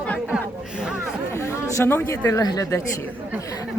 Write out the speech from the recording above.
Шановні телеглядачі,